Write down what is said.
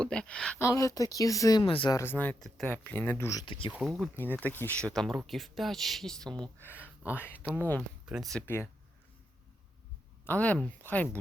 Буде. Але такі зими зараз, знаєте, теплі, не дуже такі холодні, не такі, що там років 5-6 тому. Ой, тому, в принципі. Але хай буде.